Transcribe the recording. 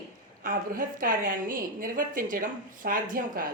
ఆ బృహత్ కార్యాన్ని నిర్వర్తించడం సాధ్యం కాదు.